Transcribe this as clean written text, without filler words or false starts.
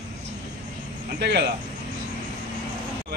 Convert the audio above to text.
అంతే కదా.